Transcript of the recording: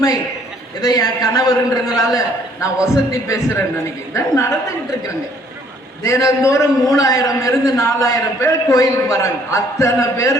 இதை என் கணவர்ன்றதுனால நான் வசதி பேசுறேன்னு நினைக்கிறேன். இதான் நடந்துகிட்டு இருக்காங்க. தினந்தோறும் 3000 இருந்து 4000 பேர் கோயிலுக்கு வராங்க. அத்தனை பேர்.